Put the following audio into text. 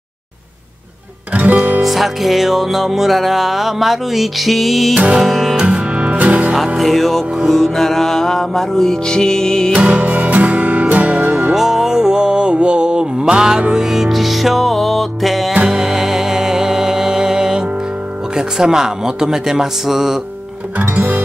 酒を飲むなら丸一、あてを食うなら丸一、おーおーおー丸一商店。お客様求めてます。